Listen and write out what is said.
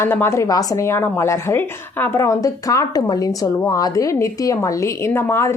அந்த மாதிரி வாசனையான மலர்கள். அப்புறம் வந்து காட்டு மல்லின்னு சொல்லுவோம், அது நித்திய மல்லி, இந்த மாதிரி.